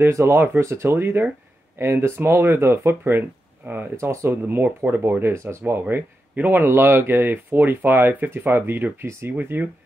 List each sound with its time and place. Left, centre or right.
0.0 s speech: right
3.9 s speech: right